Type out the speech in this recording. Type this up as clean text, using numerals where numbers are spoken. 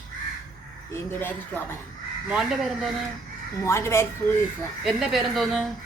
എന്റെ പേര് ശോഭന. മോന്റെ പേരെന്തോന്ന്? മോന്റെ പേര് സുധീഷ്. എന്റെ പേരെന്തോന്ന്?